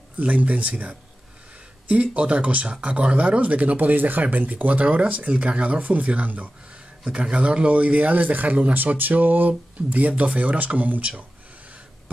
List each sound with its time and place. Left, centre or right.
0.2 s speech: right
6.7 s speech: centre